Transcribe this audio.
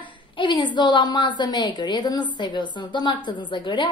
Evinizde olan malzemeye göre ya da nasıl seviyorsanız damak tadınıza göre.